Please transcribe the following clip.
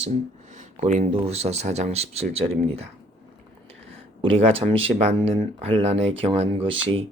고린도후서 4장 17절입니다. 우리가 잠시 받는 환난에 경한 것이